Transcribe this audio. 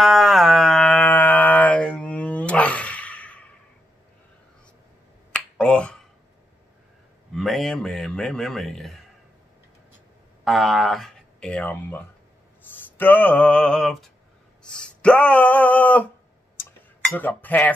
Oh, man, man, man, man, man. I am stuffed. Stuffed. Took a pass.